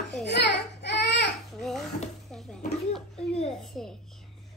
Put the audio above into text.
1, 2, 7, 6.